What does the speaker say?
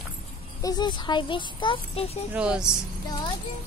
This is hibiscus. This is rose. Rose.